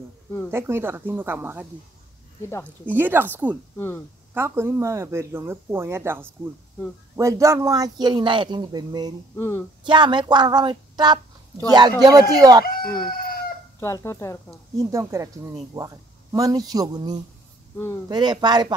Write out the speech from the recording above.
Te koŋ idot atin ka mwaka adi? Iye dok i cukul. Ka okoni mami abedo doŋ epwonye adok i cukul. Wek dot waŋ acel in aye atin ibed meri. Caa me kwan oromo itap, jal jami tye i ot. Cwal toter ko. In doŋ kede atinni ni igwoke. Mano cogoni. Pe doŋ iparo.